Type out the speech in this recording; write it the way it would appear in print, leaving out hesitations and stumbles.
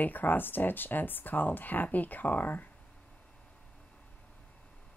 Cross stitch. It's called Happy Car.